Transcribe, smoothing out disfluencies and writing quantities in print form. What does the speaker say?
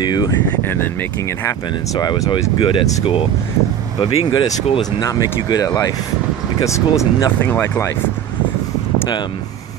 Do and then making it happen. And so I was always good at school. But being good at school does not make you good at life, because school is nothing like life.